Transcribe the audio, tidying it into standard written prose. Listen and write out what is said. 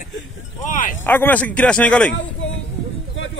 Ah, começa a criação aí, galera.